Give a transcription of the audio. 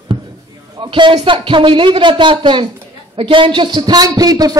Okay, can we leave it at that then? Again, just to thank people for.